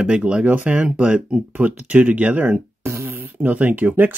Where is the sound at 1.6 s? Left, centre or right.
Right.